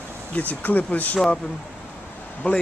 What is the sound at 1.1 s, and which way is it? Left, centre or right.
Speech, centre.